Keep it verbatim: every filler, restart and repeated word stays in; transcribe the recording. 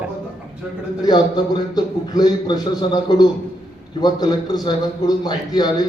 आमच्याकडे तरी आतापर्यंत कुठलंही प्रशासनाकडून किंवा कलेक्टर साहेबांकडून माहिती आलेली.